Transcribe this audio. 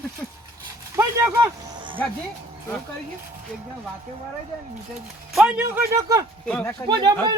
બંધ નાખો. ગાજી, એવું કરી એક જણ વાતે મારે જાય ને બીજા બંધ નાખો, નાખો. એના કરીએ.